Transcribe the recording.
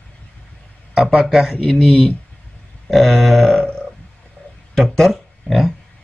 Apakah ini dokter ya?